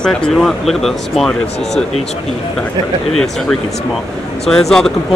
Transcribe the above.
If you want, look at the small it is. It's an HP backpack. It is freaking small. So it has all the components.